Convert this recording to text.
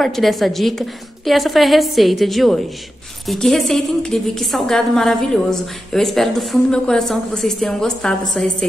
Compartilhar essa dica e essa foi a receita de hoje. E que receita incrível, que salgado maravilhoso. Eu espero do fundo do meu coração que vocês tenham gostado dessa receita.